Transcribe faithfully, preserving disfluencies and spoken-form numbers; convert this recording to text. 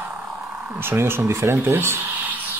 Los sonidos son diferentes.